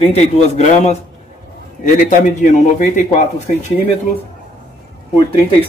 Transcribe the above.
32 gramas. Ele está medindo 94 centímetros por 36.